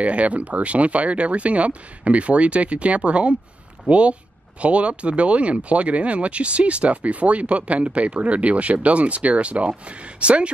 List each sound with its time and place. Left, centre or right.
0.0 s speech: right